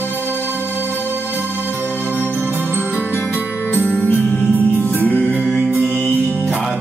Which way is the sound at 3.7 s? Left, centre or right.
Left.